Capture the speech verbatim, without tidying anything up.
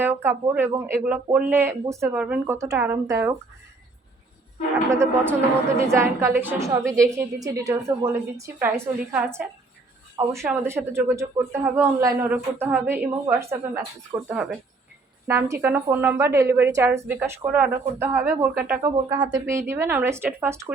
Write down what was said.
কাপড় এবং এগুলো পরলে বুঝতে পারবেন কতটা আরামদায়ক। আপনাদের পছন্দ মতো ডিজাইন, কালেকশন সবই দেখিয়ে দিচ্ছি, ডিটেলসও বলে দিচ্ছি, প্রাইসও লেখা আছে। অবশ্যই আমাদের সাথে যোগাযোগ করতে হবে, অনলাইন অর্ডার করতে হবে, ইমো হোয়াটসঅ্যাপে মেসেজ করতে হবে। নাম, ঠিকানা, phone number, delivery charge বিকাশ করে অর্ডার করতে হবে। বোরকার টাকা বোরকা হাতে পেয়ে দিবেন। আমরা স্টেড ফাস্ট।